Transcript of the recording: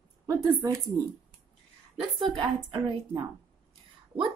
What does that mean? Let's look at right now. What